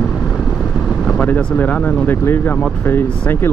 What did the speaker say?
Eu parei de acelerar, né, no declive, a moto fez 100 km.